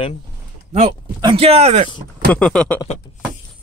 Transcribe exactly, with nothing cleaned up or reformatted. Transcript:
No, I'm get out of there.